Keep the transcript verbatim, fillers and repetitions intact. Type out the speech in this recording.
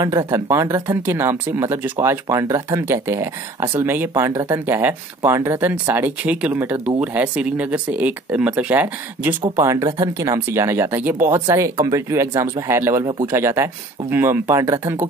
पांडरथन, पांडरथन के नाम से, मतलब जिसको आज पांडरथन कहते हैं, असल में ये पांडरथन क्या है, पांडरथन साढ़े छह किलोमीटर दूर है श्रीनगर से एक मतलब शहर जिसको पांडरथन के नाम से जाना जाता है। ये बहुत सारे कॉम्पिटिटिव एग्जाम्स में हायर लेवल में पूछा जाता है, पांडरथन को।